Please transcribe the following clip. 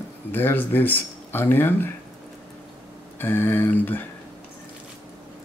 There's this onion, and